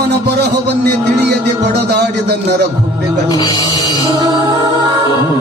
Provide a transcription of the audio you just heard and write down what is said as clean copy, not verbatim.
ಬರಹವನ್ನೇ ತಿಳಿಯದೆ ಬಡದಾಡಿದ ನರಗೊಂಬೆಗಳು.